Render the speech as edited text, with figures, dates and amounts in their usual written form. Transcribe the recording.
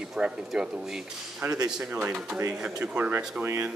Keep prepping throughout the week. How do they simulate it? Do they have two quarterbacks going in?